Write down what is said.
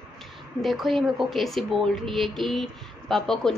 देखो ये मेरे को कैसे बोल रही है कि पापा को।